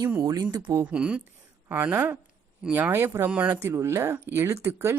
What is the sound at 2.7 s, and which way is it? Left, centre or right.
Speech, right.